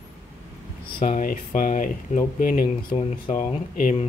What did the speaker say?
ไซน์ไฟลบด้วย1ส่วน2 m.